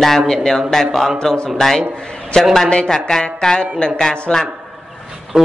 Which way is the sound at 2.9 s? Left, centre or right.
Centre.